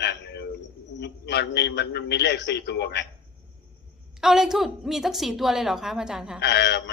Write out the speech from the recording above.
มันมีเลขสี่ตัวไง เอาเลขธูปมีตั้งสี่ตัวเลยเหรอคะพระอาจารย์คะ เออ